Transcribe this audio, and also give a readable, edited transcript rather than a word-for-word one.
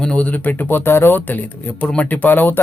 వదిలిపెట్టిపోతారో తెలియదు, ఎప్పుడు మట్టి పాలవుతారో.